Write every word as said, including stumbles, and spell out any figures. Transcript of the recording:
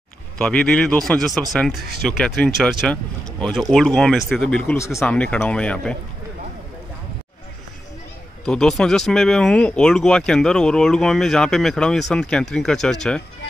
तो अभी दिल्ली दोस्तों जो सब संत जो कैथरीन चर्च है और जो ओल्ड गोवा में स्थित है, बिल्कुल उसके सामने खड़ा हूँ मैं यहाँ पे। तो दोस्तों जस्ट मैं हूँ ओल्ड गोवा के अंदर और ओल्ड गोवा में जहाँ पे मैं खड़ा हूँ ये संत कैथरीन का चर्च है।